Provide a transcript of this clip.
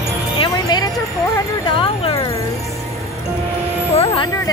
And we made it to $400. 400.